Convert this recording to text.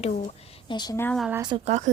ดูใน channel เราล่าสุดก็คือ